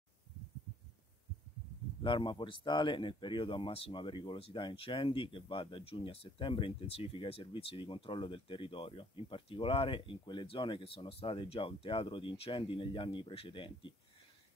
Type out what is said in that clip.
L'Arma Forestale, nel periodo a massima pericolosità incendi, che va da giugno a settembre, intensifica i servizi di controllo del territorio, in particolare in quelle zone che sono state già un teatro di incendi negli anni precedenti.